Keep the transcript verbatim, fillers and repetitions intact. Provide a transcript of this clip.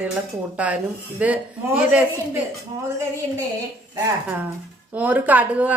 ഉള്ള കൂട്ടാനും ഇത് ഈ റെസിപ്പി. മോരുകറി ഉണ്ട്. ആ, മോര് കടുക്.